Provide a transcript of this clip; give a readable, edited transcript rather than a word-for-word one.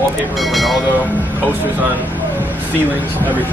Wallpaper of Ronaldo, posters on ceilings, everything.